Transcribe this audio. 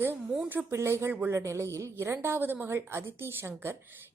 3 பிள்ளைகள் உள்ள நிலையில் இரண்டாவது மகள் அதிதி சங்கர்.